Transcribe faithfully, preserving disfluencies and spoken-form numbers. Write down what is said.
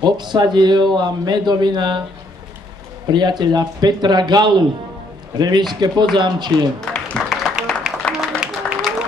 Obsadila medovina priateľa Petra Galu, Revišské Podzámčie.